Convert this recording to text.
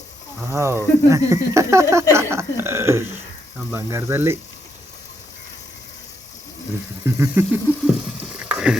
బంగారు తల్లి.